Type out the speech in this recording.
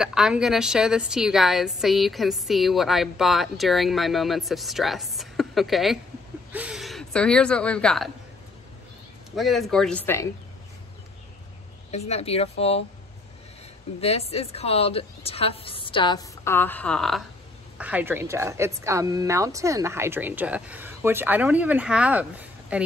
I'm gonna show this to you guys so you can see what I bought during my moments of stress, okay? So here's what we've got. Look at this gorgeous thing. Isn't that beautiful? This is called TuffStuff Aha Hydrangea. It's a mountain hydrangea, which I don't even have any.